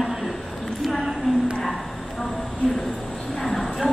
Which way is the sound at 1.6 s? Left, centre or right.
Centre.